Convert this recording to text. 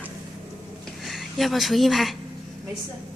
要不要重新拍？没事。